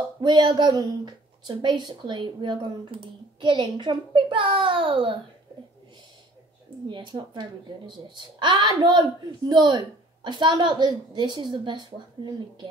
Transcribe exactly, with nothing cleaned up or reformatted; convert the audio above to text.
We are going, so basically we are going to be killing some people. Yeah, it's not very good, is it? Ah, no, no. I found out that this is the best weapon in the game.